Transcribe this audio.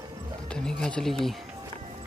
पता नहीं कहाँ चली गई।